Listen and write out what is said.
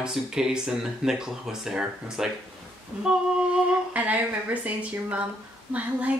Suitcase and Nicola was there. I was like, oh. And I remember saying to your mom, my leg